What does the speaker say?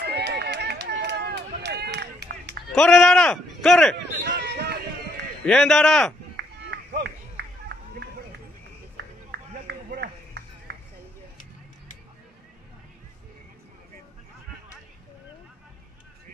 Corre, Dara, corre. Bien, Dara.